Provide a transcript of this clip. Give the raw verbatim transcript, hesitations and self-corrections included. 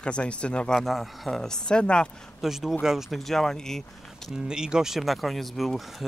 Taka zainscenowana scena, dość długa różnych działań i, i gościem na koniec był